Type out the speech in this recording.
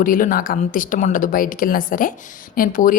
పూరీలు నాకు అంత ఇష్టం ఉండదు. బయటికి వెళ్ళినా సరే నేను పూరి.